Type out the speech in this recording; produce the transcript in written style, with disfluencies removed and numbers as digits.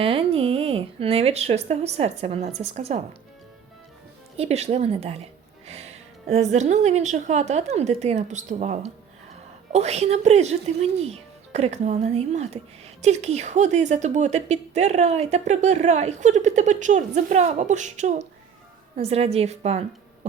Ні, не від чистого серця вона це сказала. І пішли вони далі. Зазирнули в іншу хату, а там дитина пустувала. Ох, і набрид же ти мені, крикнула на неї мати. Тільки й ходи за тобою та підтирай, та прибирай, хоч би тебе чорт забрав або що. Зрадів пан.